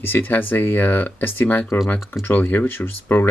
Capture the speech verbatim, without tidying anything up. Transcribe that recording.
You see it has a uh, S T Micro microcontroller here, which was programmed.